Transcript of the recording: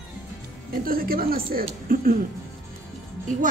Entonces, ¿qué van a hacer? Igual.